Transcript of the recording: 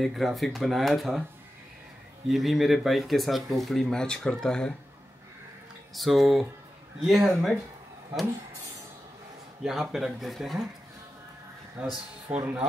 Graphic बनाया था, ये भी मेरे बाइक के साथ टोटली मैच करता है। सो ये हेलमेट हम यहाँ पे रख देते हैं as for now.